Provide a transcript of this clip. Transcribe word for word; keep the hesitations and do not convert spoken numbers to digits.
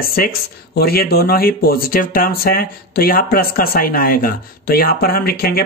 Six और ये दोनों ही पॉजिटिव टर्म्स हैं तो यहाँ प्लस का साइन आएगा, तो यहाँ पर हम लिखेंगे।